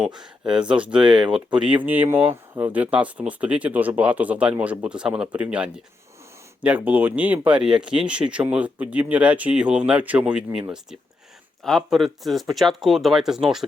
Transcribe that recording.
Завжди от порівнюємо. В 19 столітті дуже багато завдань може бути саме на порівнянні. Як було в одній імперії, як іншій, в чому подібні речі і головне, в чому відмінності. А спочатку давайте знову ж таки.